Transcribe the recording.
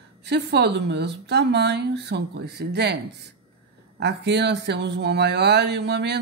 Se for do mesmo tamanho, são coincidentes. Aqui nós temos uma maior e uma menor.